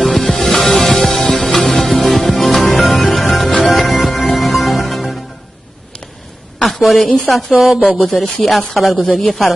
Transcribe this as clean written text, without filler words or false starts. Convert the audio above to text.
اخبار این ساعت را با گزارشی از خبرگزاری.